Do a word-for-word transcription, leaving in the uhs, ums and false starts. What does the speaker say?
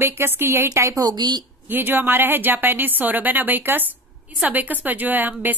Abacus की यही type होगी। ये जो हमारा है जापानीज सोरोबन अबेकस। इस अबेकस पर जो है हम बेस।